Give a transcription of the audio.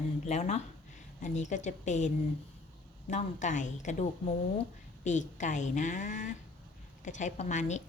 แล้วเนาะอันนี้ก็จะเป็น น่องไก่กระดูกหมู ปีกไก่นะ ก็ใช้ประมาณนี้